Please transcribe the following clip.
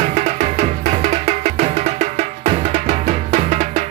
(no speech)